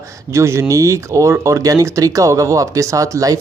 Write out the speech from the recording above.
जो यूनिक और ऑर्गेनिक तरीका होगा वो आपके साथ लाइव।